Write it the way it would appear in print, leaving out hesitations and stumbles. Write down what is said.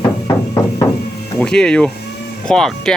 โอเคอยู่ คอกแก